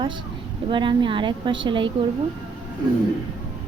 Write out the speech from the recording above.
এবার আমি আর এক পাশ সেলাই করব।